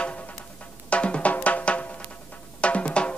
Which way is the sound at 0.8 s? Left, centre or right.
Left.